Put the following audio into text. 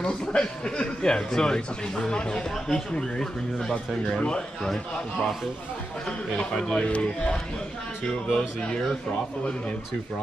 Yeah, so races will really help. Each big race brings in about 10 grand, right, in profit. And if I do two of those a year for Offaly and two for